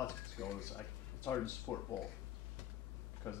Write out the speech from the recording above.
Goes, it's hard to support both. Because